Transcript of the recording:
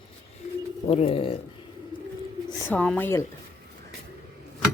ஒரு சமையல்.